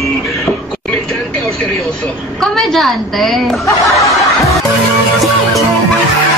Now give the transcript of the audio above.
Komedyante o seryoso? Komedyante.